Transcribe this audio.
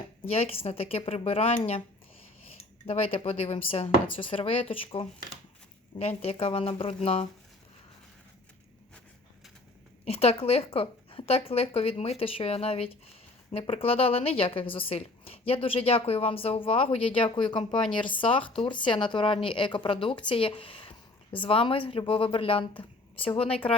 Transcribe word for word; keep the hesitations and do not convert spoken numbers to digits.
Якісне таке прибирання. Давайте подивимося на цю серветочку. Гляньте, яка вона брудна. І так легко, так легко відмити, що я навіть не прикладала ніяких зусиль. Я дуже дякую вам за увагу. Я дякую компанії Ерсаг, Турція, натуральній екопродукції. З вами Любов Оберлянт. Всього найкращого.